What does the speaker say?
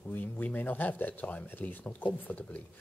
We may not have that time, at least not comfortably.